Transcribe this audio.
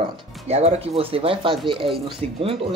Pronto. E agora o que você vai fazer é ir no segundo